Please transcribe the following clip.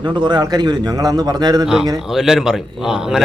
അതുകൊണ്ട് കുറേ ആൾക്കാർ വരും, ഞങ്ങൾ അന്ന് പറഞ്ഞായിരുന്നല്ലോ ഇങ്ങനെ. എല്ലാവരും പറയും. അങ്ങനെ.